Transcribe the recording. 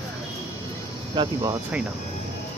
राति भएको छैन।